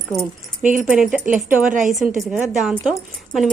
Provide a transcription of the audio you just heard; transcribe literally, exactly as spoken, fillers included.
మిగిలిపోయిన left over rice ఉంటుంది కదా, దాంతో మనం.